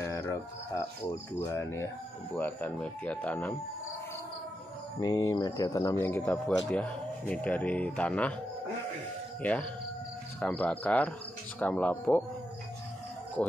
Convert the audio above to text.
Merek HO2 nih ya, pembuatan media tanam. Ini media tanam yang kita buat ya. Ini dari tanah ya, sekam bakar, sekam lapuk.